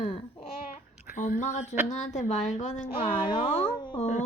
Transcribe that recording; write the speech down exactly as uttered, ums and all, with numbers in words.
엄마가 준호한테 말 거는 거 알아? 어.